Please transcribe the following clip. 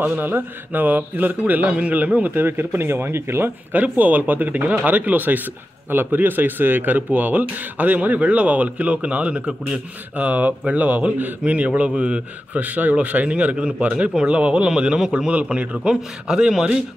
அதனால் நான் இதில் இருக்கக்கூடிய எல்லா மீன்களுமே உங்கள் தேவைக்கேற்ப நீங்கள் வாங்கிக்கலாம். கருப்பு வாவல் பார்த்துக்கிட்டிங்கன்னா அரை கிலோ சைஸ், நல்லா பெரிய சைஸு கருப்பு வாவல். அதே மாதிரி வெள்ளை வாவல் கிலோவுக்கு 4 நிற்கக்கூடிய வெள்ளை வாவல். மீன் எவ்வளவு ஃப்ரெஷ்ஷாக எவ்வளோ ஷைனிங்காக இருக்குதுன்னு பாருங்கள். இப்போ வெள்ளை வாவல் நம்ம தினமும் கொள்முதல் பண்ணிகிட்டு இருக்கோம். அதே மாதிரி